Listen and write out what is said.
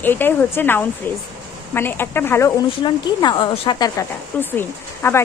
এটাই হচ্ছে noun phrase. মানে একটা ভালো অনুশীলন কি না সাঁতার কাটা, টু সুইম। আবার।